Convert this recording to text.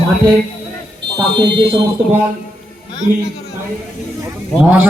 মাঠের পাশে যে সমস্ত বলগুলি।